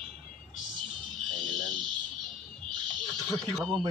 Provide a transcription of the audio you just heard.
Highlands. Ako.